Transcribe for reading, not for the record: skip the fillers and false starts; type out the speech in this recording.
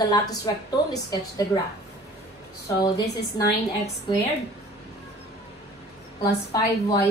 The latus rectum, sketch the graph. So this is 9x squared plus 5y